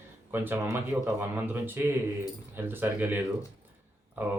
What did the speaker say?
కొంచెం అమ్మకి ఒక 1 మంత్ నుంచి హెల్త్ సరిగ్గా లేదు.